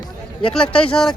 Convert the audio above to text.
1,40,000.